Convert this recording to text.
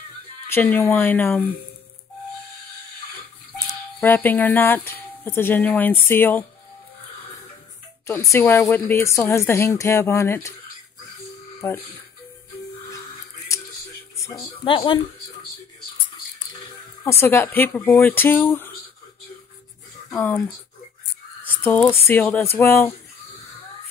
genuine wrapping or not. It's a genuine seal. Don't see why it wouldn't be. It still has the hang tab on it. But so that one. Also got Paperboy 2. Still sealed as well.